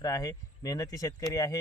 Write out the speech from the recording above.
आहे, मेहनती शेतकरी आहे.